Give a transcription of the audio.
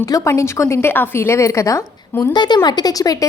ఇంట్లో పండించుకొని తింటే ఆ ఫీలే వేరు కదా. ముందైతే మట్టి తెచ్చి పెట్టేసి.